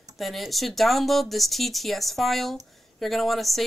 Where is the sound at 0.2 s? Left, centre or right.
Centre.